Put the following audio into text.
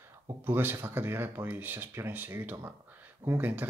Oppure se fa cadere poi si aspira in seguito, ma comunque è interessante.